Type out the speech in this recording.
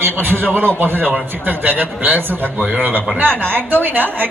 এ পাশে যাবো না, ও পাশে যাবো না, ঠিকঠাক জায়গায় ব্যালেন্সে থাকবো, এই হলো ব্যাপার। না না, একদমই না।